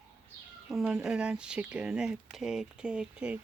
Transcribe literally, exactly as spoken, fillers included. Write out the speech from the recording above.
Bunların ölen çiçeklerini hep tek tek tek.